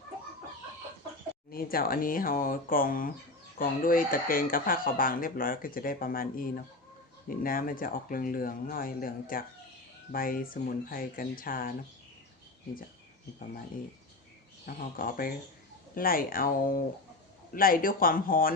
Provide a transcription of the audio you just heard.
นี่เจ้า อันนี้เฮากรองด้วยตะแกรงกับผ้าขาวบางเรียบร้อย ก็จะได้ประมาณอี้เนาะ นี่น้ำมันจะออกเหลืองๆ หน่อย เหลืองจากใบสมุนไพรกัญชาเนาะ นี่เจ้า นี่ประมาณอี้ แล้วเฮาก็เอาไปไล่เอา ไล่ด้วยความฮ้อน